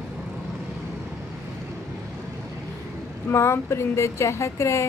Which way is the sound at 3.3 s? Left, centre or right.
Left.